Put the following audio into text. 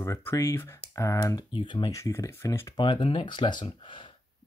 Reprieve, and you can make sure you get it finished by the next lesson.